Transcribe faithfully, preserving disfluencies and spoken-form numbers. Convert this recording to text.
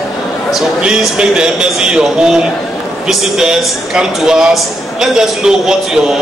So please make the embassy your home. Visit us, come to us, let us know what your